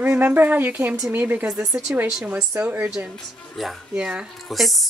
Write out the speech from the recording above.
Remember how you came to me because the situation was so urgent. Yeah. Yeah. Because